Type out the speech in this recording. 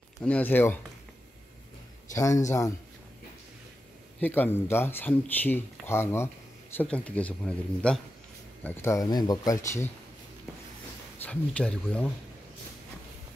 안녕하세요. 자연산 횟감입니다. 삼치, 광어, 석장뜨기에서 보내드립니다. 그 다음에 먹갈치 3미짜리고요.